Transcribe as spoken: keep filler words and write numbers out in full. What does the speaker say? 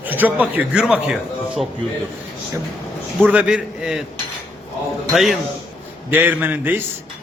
Su çok bakıyor, gür mü akıyor? Su çok gürdür. Burada bir e, tayın değirmenindeyiz.